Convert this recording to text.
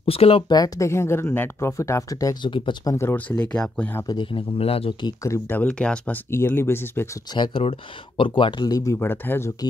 उसके अलावा पैट देखें अगर net profit after tax जो कि 55 करोड़ से लेके आपको यहाँ पे देखने को मिला, जो कि करीब डबल के आसपास ईयरली बेसिस पे 106 करोड़ और क्वार्टरली भी बढ़त है, जो कि।